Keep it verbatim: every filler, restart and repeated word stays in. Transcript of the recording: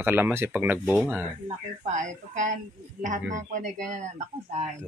Kalamansi pag nagbunga. Laki pa eh. Pagka lahat ng kwan eh, ganyan, ako dahil.